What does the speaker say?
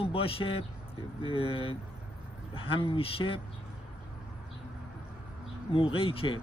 باشه همیشه موقعی که.